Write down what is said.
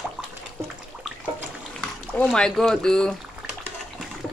Oh my God, oh.